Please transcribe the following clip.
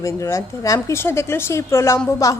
দেবেন্দ্রনাথ। রামকৃষ্ণ দেখল সেই প্রলম্ব বাহু।